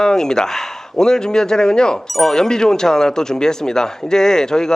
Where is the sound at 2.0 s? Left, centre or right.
Centre.